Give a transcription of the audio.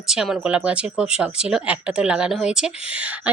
আমার গোলাপ গাছের খুব শখ ছিল, একটা তো লাগানো হয়েছে।